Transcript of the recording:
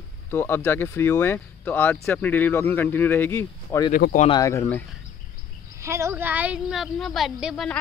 तो अब जाके फ्री हुए हैं। तो आज से अपनी daily vlogging continue रहेगी। और ये देखो कौन आया घर में। हेलो गाइस, मैं अपना बर्थडे बना।